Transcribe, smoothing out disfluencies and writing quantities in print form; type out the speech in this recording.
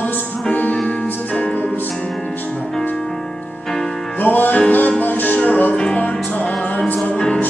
Dreams as I go to sleep each night. Though I've had my share of hard times, I wouldn't.